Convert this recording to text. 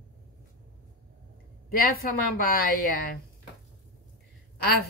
Tem a samambaia. As